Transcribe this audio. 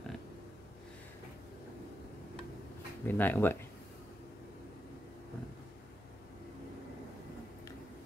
Đấy. Bên này cũng vậy.